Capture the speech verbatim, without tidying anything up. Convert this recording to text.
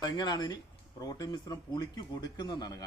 എങ്ങനെയാണ് ഇനി പ്രോട്ടീൻ മിശ്രിതം പുളിക്ക് കൊടുക്കുന്നതെന്നാണ്.